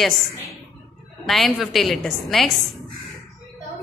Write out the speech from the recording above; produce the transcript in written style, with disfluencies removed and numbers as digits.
Yes, 950 litres. Next.